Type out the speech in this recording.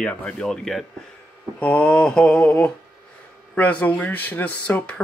I might be able to get. Oh, resolution is so